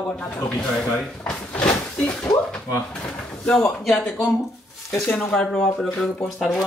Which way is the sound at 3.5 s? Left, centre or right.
Centre.